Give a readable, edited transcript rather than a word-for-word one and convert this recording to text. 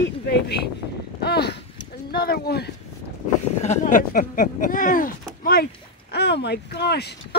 Eating, baby. Oh, another one. Oh my gosh.